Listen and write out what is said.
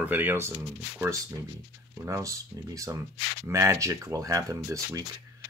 Videos, and of course, maybe, who knows, maybe some magic will happen this week.